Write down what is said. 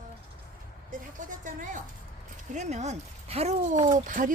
다 꽂았잖아요. 그러면 바로 발효.